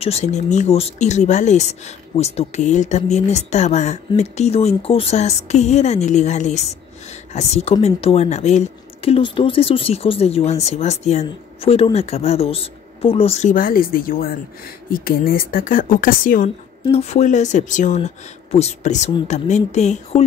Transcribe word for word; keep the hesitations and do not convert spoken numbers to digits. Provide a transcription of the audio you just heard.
Enemigos y rivales, puesto que él también estaba metido en cosas que eran ilegales. Así comentó Anabel que los dos de sus hijos de Joan Sebastián fueron acabados por los rivales de Joan y que en esta ocasión no fue la excepción, pues presuntamente Julián